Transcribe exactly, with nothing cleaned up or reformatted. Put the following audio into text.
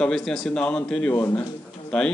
Talvez tenha sido na aula anterior, né? Tá aí?